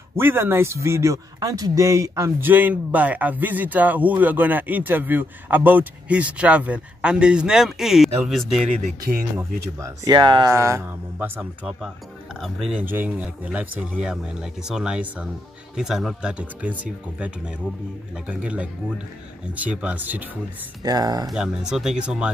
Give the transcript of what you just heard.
With a nice video. And today I'm joined by a visitor who we are gonna interview about his travel, and his name is Elvis Derry, the king of YouTubers. Yeah. In Mombasa, Mtwapa. I'm really enjoying like the lifestyle here, man. Like it's so nice and things are not that expensive compared to Nairobi. Like I can get like good and cheap street foods. Yeah, man. So thank you so much.